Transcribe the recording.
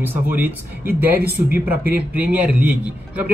Favoritos e deve subir para a Premier League. Gabriel.